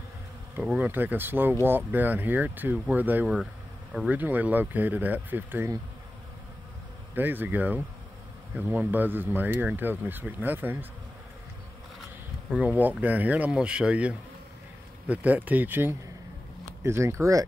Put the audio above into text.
But we're going to take a slow walk down here to where they were originally located at 15 days ago. Because one buzzes my ear and tells me sweet nothings. We're going to walk down here and I'm going to show you that that teaching is incorrect.